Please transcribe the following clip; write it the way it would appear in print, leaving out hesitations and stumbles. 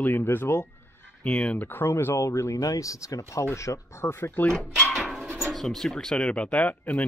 Invisible, and the chrome is all really nice. It's going to polish up perfectly. So I'm super excited about that. And then